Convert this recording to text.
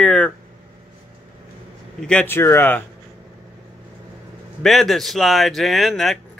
Here, you got your bed that slides in. That